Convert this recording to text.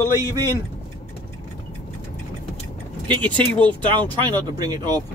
Leaving. Get your T-Wolf down, try not to bring it up.